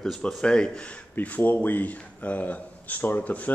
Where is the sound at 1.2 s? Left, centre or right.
Left.